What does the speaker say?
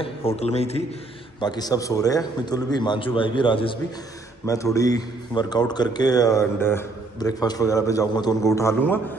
Hotel में ही थी, बाकी सब सो रहे हैं, मितुल भी, हिमांशु भाई भी, राजेश भी। मैं थोड़ी वर्कआउट करके एंड ब्रेकफास्ट वगैरह पे जाऊंगा तो उनको उठा लूँगा।